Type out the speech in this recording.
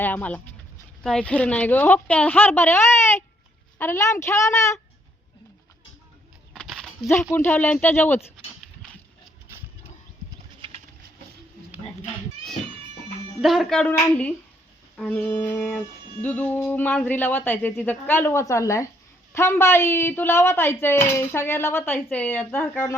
आम्हाला काय खरं नाही ग. हो त्या हार बारे. अय अरे लांब खेळा ना, झाकून ठेवलाय आणि त्याच्यावरच धार काढून आणली आणि दुधू मांजरीला वाटायचंय, तिथं कालवा चाललाय. थांब बाई, तुला वाटायचंय, सगळ्याला वाटायचंय. धार काढून.